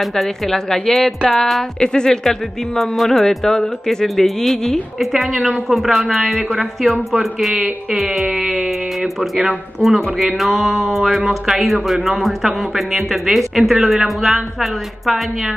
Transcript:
Dejé las galletas. Este es el calcetín más mono de todos, que es el de Gigi. Este año no hemos comprado nada de decoración porque no. Uno, porque no hemos caído, porque no hemos estado como pendientes de eso. Entre lo de la mudanza, lo de España.